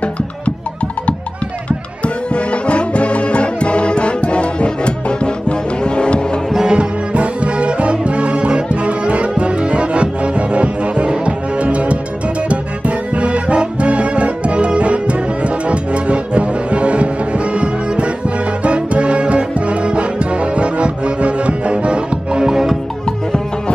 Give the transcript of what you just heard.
(no speech)